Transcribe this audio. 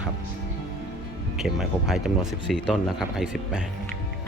ครับ เข็มไมโครไพจำนวน 14 ต้นนะครับ i18